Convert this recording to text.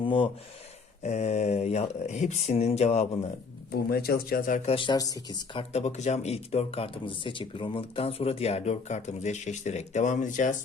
Mu? Hepsinin cevabını bulmaya çalışacağız arkadaşlar. 8 kartta bakacağım. İlk 4 kartımızı seçip yorumladıktan sonra diğer 4 kartımızı eşleştirerek devam edeceğiz.